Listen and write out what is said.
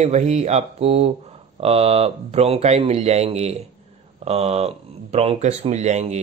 वही आपको ब्रोंकाई मिल जाएंगे, ब्रोंकस मिल जाएंगे।